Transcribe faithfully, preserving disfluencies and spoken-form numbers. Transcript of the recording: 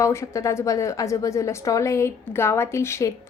पाहू शकतात आजूबाजू आजूबाजूला स्टॉल आहे. गावातील शेत.